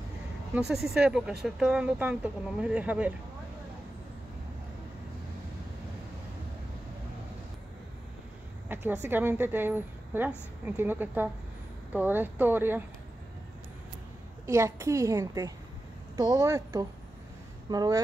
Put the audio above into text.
No sé si se ve porque el sol está dando tanto que no me deja ver. Aquí básicamente te, ¿verdad? Entiendo que está toda la historia. Y aquí, gente, todo esto no lo voy a